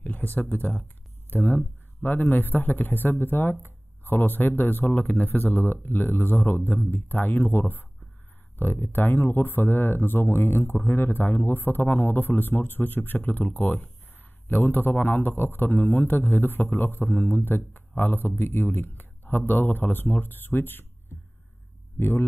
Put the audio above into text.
الحساب بتاعك. تمام. بعد ما يفتح لك الحساب بتاعك خلاص هيبدأ يظهر لك النافذة اللي ظاهرة قدامك دي، تعيين غرف. طيب التعيين الغرفة ده نظامه إيه؟ انقر هنا لتعيين غرفة. طبعا هو ضاف ال smart switch بشكل تلقائي. لو انت طبعا عندك أكتر من منتج هيضيف لك الاكتر من منتج على تطبيق eWeLink. هبدأ اضغط على smart switch، بيقول.